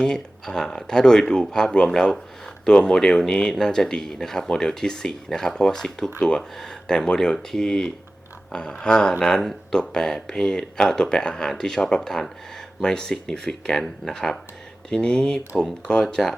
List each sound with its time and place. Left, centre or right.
0.0 s speech: centre
16.2 s speech: centre